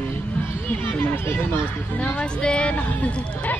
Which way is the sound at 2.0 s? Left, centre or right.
Left.